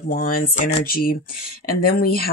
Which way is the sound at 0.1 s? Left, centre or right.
Left.